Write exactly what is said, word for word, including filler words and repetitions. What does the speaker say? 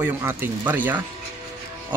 Yung ating barya.